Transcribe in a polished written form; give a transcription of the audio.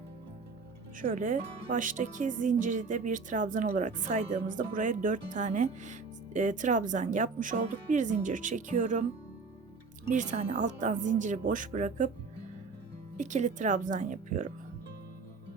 Şöyle baştaki zinciri de bir trabzan olarak saydığımızda buraya 4 tane trabzan yapmış olduk. Bir zincir çekiyorum. Bir tane alttan zinciri boş bırakıp ikili trabzan yapıyorum.